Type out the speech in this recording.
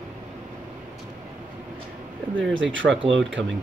And there's a truckload coming